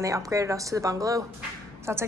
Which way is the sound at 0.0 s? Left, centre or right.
Centre.